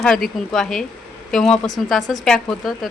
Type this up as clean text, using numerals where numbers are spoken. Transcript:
हळदी कुंकू आहे, तेव्हापासूनचं असंच पॅक होतं. तर.